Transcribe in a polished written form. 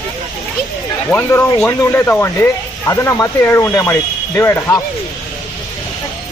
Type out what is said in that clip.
ಒಂದು ರೌಂಡ್ ಒಂದು ಉಂಡೆ ತಗೊಂಡು ಅದನ್ನ ಮತ್ತೆ ಎರಡು ಉಂಡೆ ಮಾಡಿ, ಡಿವೈಡ್ ಹಾಫ್.